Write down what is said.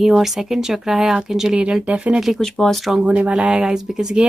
और सेकंड चक्रा है archangel aerial, definitely कुछ बहुत स्ट्रांग होने वाला है गाइस, because ये